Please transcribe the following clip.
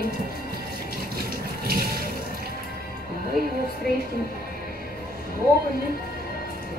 Мы его встретим новыми.